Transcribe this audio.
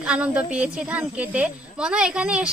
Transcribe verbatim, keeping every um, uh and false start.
আনন্দ পেয়েছি ধান কেটে, মনে হয় এখানে।